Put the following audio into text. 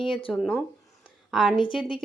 এর জন্য। আর নিচের দিকে।